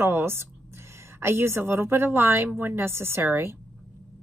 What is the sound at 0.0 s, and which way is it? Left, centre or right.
A woman's voice, right.